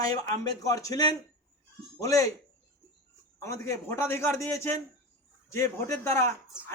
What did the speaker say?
সাহেব আম্বেদকর ছিলেন বলেই আমাদেরকে ভোটাধিকার দিয়েছেন, যে ভোটের দ্বারা।